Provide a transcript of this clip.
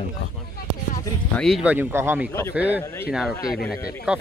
Na így vagyunk a Hamika fő, csinálok Évinek egy kafét.